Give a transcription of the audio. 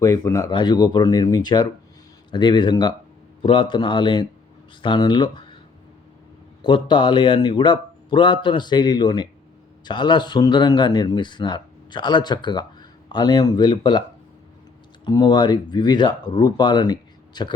వైపున రాజగోపురం నిర్మించారు. అదేవిధంగా పురాతన ఆలయం స్థానంలో కొత్త ఆలయాన్ని కూడా పురాతన శైలిలోనే చాలా సుందరంగా నిర్మిస్తున్నారు. చాలా చక్కగా ఆలయం వెలుపల అమ్మవారి వివిధ రూపాలని చక్కగా.